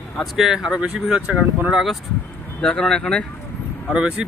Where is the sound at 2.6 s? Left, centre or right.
Centre.